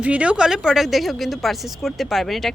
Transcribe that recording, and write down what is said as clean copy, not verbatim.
Video কলে product দেখেও কিন্তু পারচেস করতে পারবেন। এটা।